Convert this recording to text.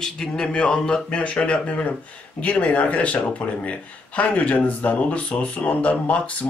Hiç dinlemiyor, anlatmıyor, şöyle yapmıyor, böyle yapmıyor. Girmeyin arkadaşlar o polemiğe. Hangi hocanızdan olursa olsun ondan maksimum.